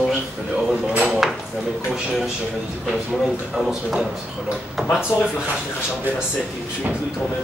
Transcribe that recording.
ולאורן ברנוע, מאמן כושר שעובד איתי כל הזמן, ועמוס מידן, הפסיכולוג. מה צורף לחש לך שם בין הסטים, שהוא התרומם?